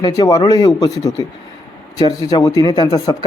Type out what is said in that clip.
वारुळे हे उपस्थित होते. चर्चच्या वतीने त्यांचा सत्कार.